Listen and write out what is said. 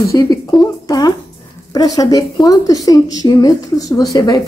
Inclusive contar para saber quantos centímetros você vai.